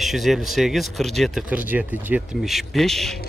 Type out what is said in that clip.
558 47 47 75.